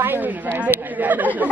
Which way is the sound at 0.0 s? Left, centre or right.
Right.